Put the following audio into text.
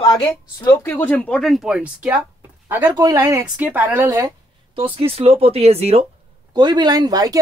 आगे स्लोप के कुछ इंपॉर्टेंट पॉइंट्स, क्या अगर कोई लाइन x के पैरेलल है तो उसकी स्लोप होती है 0, कोई भी लाइन y के।